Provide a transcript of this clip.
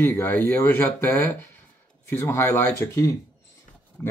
Aí eu já até fiz um highlight aqui.